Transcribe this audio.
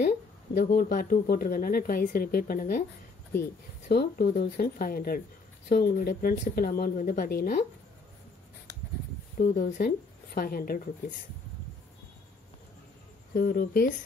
இந்த whole part two போட்டிருக்கனால twice repeat பண்ணுங்கள், P. So 2500. So உங்களுடைய பிரின்சிபல் அமௌண்ட் வந்து பார்த்தீங்கன்னா 2500 rupees. So rupees.